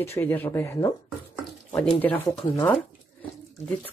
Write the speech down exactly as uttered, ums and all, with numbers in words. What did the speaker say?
شوية ديال الربيع هنا، غادي نديرها فوق النار. ديت.